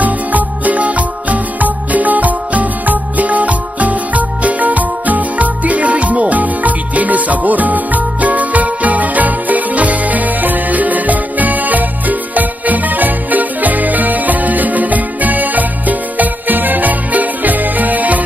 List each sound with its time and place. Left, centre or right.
0.0 s music: right